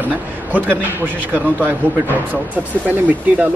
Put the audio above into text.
करना है, खुद करने की कोशिश कर रहा हूँ, तो I hope it works out. सबसे पहले मिट्टी डालो।